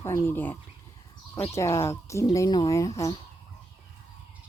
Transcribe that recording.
ค่อยมีแดด ก็จะกินได้น้อยนะคะ